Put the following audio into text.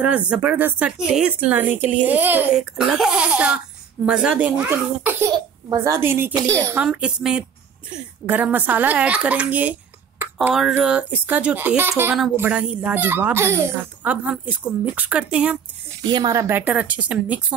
ज़बरदस्त सा टेस्ट लाने के लिए, इसको एक अलग सा मज़ा देने के लिए हम इसमें गरम मसाला ऐड करेंगे और इसका जो टेस्ट होगा ना वो बड़ा ही लाजवाब बनेगा। तो अब हम इसको मिक्स करते हैं। ये हमारा बैटर अच्छे से मिक्स।